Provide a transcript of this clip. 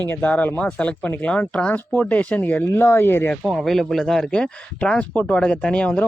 நீங்கள் தாராளமாக செலக்ட் பண்ணிக்கலாம். டிரான்ஸ்போர்ட்டேஷன் எல்லா ஏரியாவுக்கும் அவைலபிளாக தான் இருக்குது. டிரான்ஸ்போர்ட் வாடகை தனியாக வந்துடும்.